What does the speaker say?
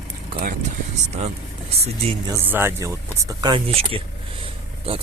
Карта, стан сидіння ззаді, от подстаканнички. Так.